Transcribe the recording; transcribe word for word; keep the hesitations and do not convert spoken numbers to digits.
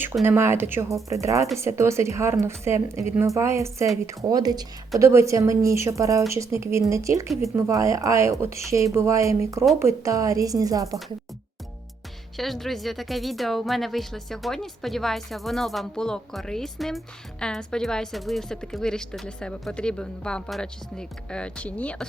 Немає до чого придратися, досить гарно все відмиває, все відходить. Подобається мені, що пароочисник він не тільки відмиває, а й от ще й вбиває мікроби та різні запахи. Що ж, друзі, таке відео у мене вийшло сьогодні. Сподіваюся, воно вам було корисним. Сподіваюся, ви все-таки вирішите для себе, потрібен вам пароочисник чи ні.